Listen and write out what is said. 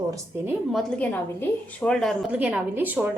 ತೋರಿಸ್ತೀನಿ. ಮೊದಲಿಗೆ ನಾವಿಲ್ಲಿ ಶೋಲ್ಡರ್.